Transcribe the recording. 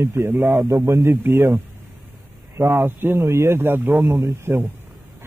L-a dobândit pe el. Și a sinuieslea Domnului său.